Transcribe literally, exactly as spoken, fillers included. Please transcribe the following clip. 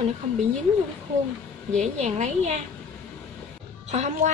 Nó không bị dính vô cái khuôn, dễ dàng lấy ra. Hồi hôm qua.